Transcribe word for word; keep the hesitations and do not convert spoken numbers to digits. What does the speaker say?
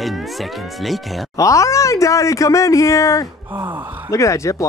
Ten seconds later. All right, Daddy, come in here. Look at that zip line.